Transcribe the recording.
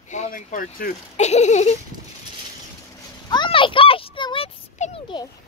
Falling part 2. Oh my gosh, the wind's spinning it.